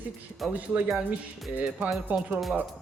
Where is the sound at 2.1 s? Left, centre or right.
Right.